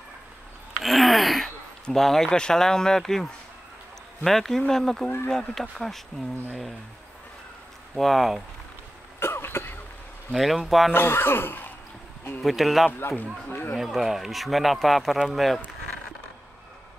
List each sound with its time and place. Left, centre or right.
0.8 s a sound: centre
1.9 s speech: centre
2.2 s speech: centre
7.9 s speech: centre
9.2 s cough: left
10.3 s speech: centre
10.9 s speech: left
12.4 s speech: centre
13.5 s speech: left
13.7 s speech: centre